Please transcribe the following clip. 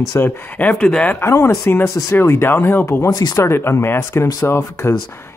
Said after that, I don't want to see necessarily downhill, but once he started unmasking himself, because